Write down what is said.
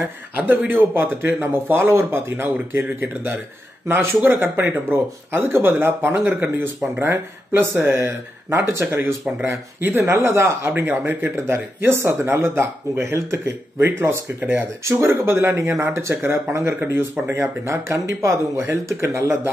அந்த வீடியோவை பார்த்துட்டு நம்ம ஃபாலோவர் பார்த்தீங்கன்னா ஒரு கேள்வி கேட்டிருந்தாரு. நான் சுகரை கட் பண்ணிட்டேன் ப்ரோ, அதுக்கு பதிலாக பனங்கற்கண்டு யூஸ் பண்றேன், பிளஸ் நாட்டு சக்கரை யூஸ் பண்றேன், இது நல்லதா அப்படிங்கிற மாதிரி கேட்டிருந்தாரு. எஸ், அது நல்லதா உங்க ஹெல்த்துக்கு, வெயிட் லாஸ்க்கு கிடையாது. சுகருக்கு பதிலாக நீங்க நாட்டு சக்கரை பனங்கற்கண்டு யூஸ் பண்றீங்க அப்படின்னா கண்டிப்பா அது உங்க ஹெல்த்துக்கு நல்லதா.